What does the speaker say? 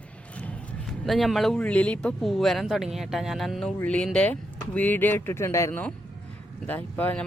ഇതാ നമ്മളെ ഉള്ളിൽ ഇപ്പോൾ പൂ വരാൻ തുടങ്ങി കേട്ടാ. ഞാൻ അന്ന് ഉള്ളിന്റെ വീഡിയോ ഇട്ടിട്ടുണ്ടായിരുന്നു. ഇതാ ഇപ്പോൾ.